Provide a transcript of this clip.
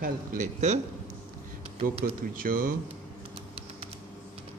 Kalkulator 27.